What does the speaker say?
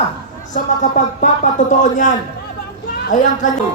Sa makapagpapatotoo niyan ay ang kanyang.